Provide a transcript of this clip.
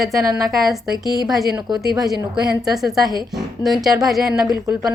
जणांना काय असतं की ही भाजी नको, ती भाजी नको, ह्यांचं असंच आहे. 2-4 भाज्या ह्यांना बिलकुल पण.